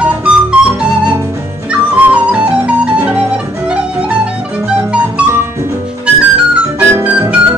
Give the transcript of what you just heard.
(no speech)